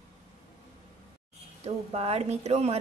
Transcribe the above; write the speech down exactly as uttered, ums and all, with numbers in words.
તો બાળ મિત્રો, મારો